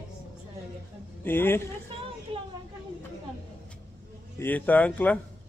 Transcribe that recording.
Y esta ancla.